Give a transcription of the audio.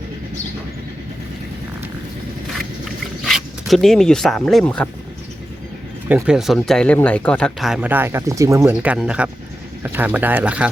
ชุดนี้มีอยู่ 3 เล่มครับ เพื่อนๆสนใจเล่มไหนก็ทักทายมาได้ครับ จริงๆมันเหมือนกันนะครับ ทักทายมาได้ราคา